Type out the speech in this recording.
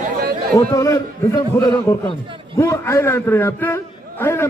O'rtoqlar, biz ham Xudodan qo'rqamiz. Bu aylantiryapti.